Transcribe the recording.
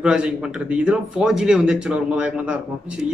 Browsing பண்ணுறது, இதெல்லாம் 4Gலேயே வந்து ஆக்சுவலாக ரொம்ப வேகமாக தான் இருக்கும். ஸோ.